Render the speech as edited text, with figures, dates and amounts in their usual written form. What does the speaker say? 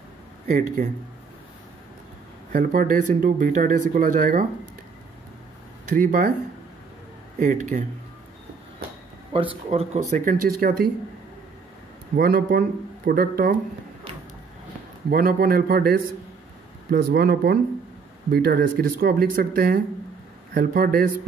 8 के। Alpha dash into beta dash equal आ जाएगा 3/8 के। और सेकंड चीज़ क्या थी, 1 upon product of 1 upon alpha dash plus 1 upon beta dash की, जिसको आप लिख सकते हैं अल्फा डैश।